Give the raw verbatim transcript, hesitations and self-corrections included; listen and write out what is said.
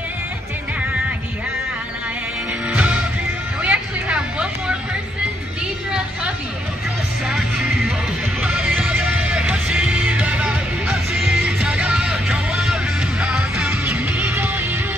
And we actually have one more person, Deidre Tubby.